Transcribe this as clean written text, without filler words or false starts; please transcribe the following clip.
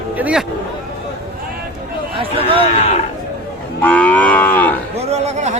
এদিকে।